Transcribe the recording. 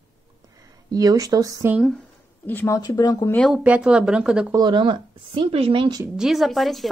E eu estou sem esmalte branco. Meu pétala branca da Colorama simplesmente desapareceu.